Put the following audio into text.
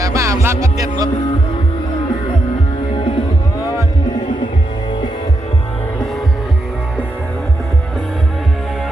มารักมาเต้นครับ